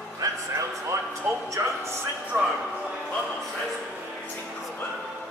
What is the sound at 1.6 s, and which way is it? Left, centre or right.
Speech, right.